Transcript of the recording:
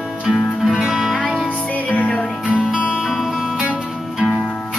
I just sitting on it.